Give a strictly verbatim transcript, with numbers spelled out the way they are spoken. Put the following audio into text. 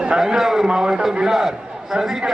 தஞ்சாவூர் மாவட்டம் விழார் சசிகலா.